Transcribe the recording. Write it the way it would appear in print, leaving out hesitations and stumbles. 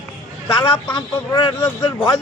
তারা পাম্প অপারেটরদের ভয়।